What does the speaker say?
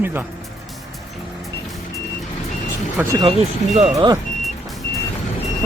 지금 같이 가고 있습니다.